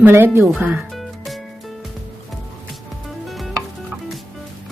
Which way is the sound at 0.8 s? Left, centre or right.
Centre.